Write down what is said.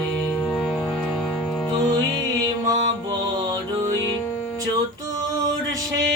তুই মা বড়ই চতুর।